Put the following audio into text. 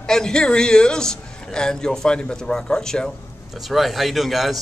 And here he is, and you'll find him at the Rock Art Show. That's right. How you doing, guys?